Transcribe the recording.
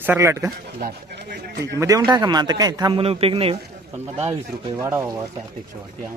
सरलाट का? लाट. ठीक आहे, मग देऊन टाका मग आता, काय थांबून उपयोग नाही हो. पण मग 10-20 रुपये वाढावा असं अपेक्षा वाटते.